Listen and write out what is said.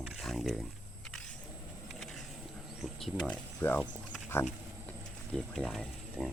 ทางเดิน ขุดชิดหน่อยเพื่อเอาพันธุ์ เก็บขยาย